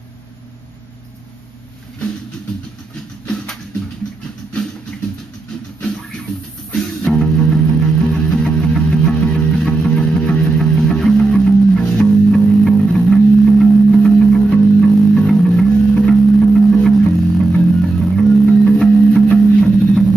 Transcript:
(no speech)